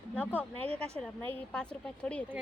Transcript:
नको मॅगी, कशाला मॅगी? 5 रुपयात थोडी येते.